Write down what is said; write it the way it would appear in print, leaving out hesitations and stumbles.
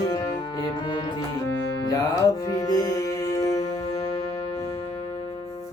এ পথিক যা ফিরে।